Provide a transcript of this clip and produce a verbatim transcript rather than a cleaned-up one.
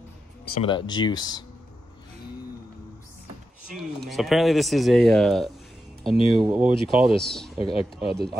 Some of that juice. Juice. So apparently this is a, uh, a new, what would you call this? A, a, a, the